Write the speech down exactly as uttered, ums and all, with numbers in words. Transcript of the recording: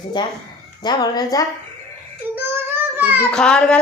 যা যা বড় যা। দুধ খাওয়ার বেলা।